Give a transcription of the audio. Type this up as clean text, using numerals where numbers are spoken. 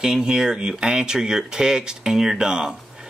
In here, you answer your text and you're done.